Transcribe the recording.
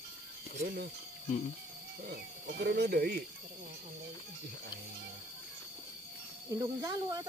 Kereuneuh. Heeh. Heeh. Oh, kereuneuh deui. Ih, aing. Indung jalu eta.